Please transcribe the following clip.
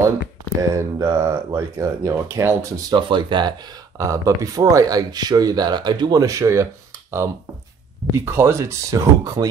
And you know, accounts and stuff like that. But before I show you that, I do want to show you, because it's so clean.